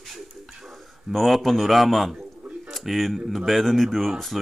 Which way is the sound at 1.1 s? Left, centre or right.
Centre.